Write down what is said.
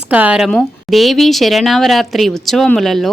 నమస్కారము. దేవీ శరన్నవరాత్రి ఉత్సవములలో.